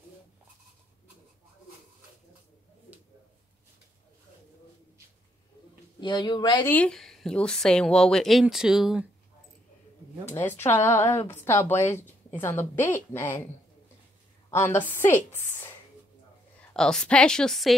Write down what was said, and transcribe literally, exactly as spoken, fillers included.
Yeah, you ready? You saying what we're into? Yep. Let's try out. Starboy is on the beat, man. On the seats. A special seat.